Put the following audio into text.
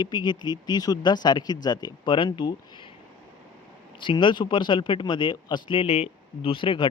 घेतली तीसुद्धा सारखीच जाते, परंतु सिंगल सुपर सल्फेटमध्ये असलेले दुसरे घटक.